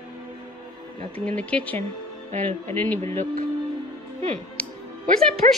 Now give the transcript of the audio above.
Nothing in the kitchen. Well, I didn't even look. Where's that purse?